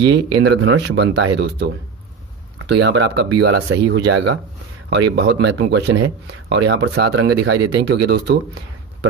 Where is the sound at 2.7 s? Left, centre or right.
Right.